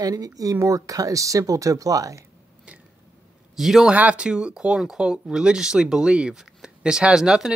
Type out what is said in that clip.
any more simple to apply. You don't have to, quote unquote, religiously believe. This has nothing to